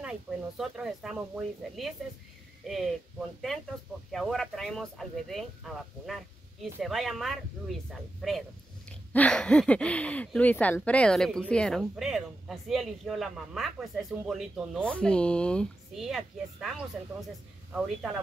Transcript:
Y pues nosotros estamos muy felices, contentos, porque ahora traemos al bebé a vacunar y se va a llamar Luis Alfredo. Luis Alfredo le pusieron. Luis Alfredo, así eligió la mamá, pues es un bonito nombre. Sí. Sí, aquí estamos, entonces ahorita la